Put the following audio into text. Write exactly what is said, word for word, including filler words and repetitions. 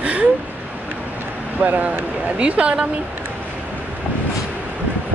But um, yeah. Do you smell it on me?